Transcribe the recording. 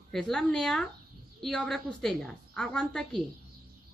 Fes l'apnea i obre costelles. Aguanta aquí.